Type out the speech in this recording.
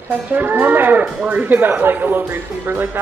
Test her. Normally I wouldn't worry about like a low-grade fever like that.